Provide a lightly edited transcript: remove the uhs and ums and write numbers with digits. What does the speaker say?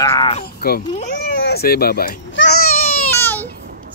Come. Say bye-bye. Bye.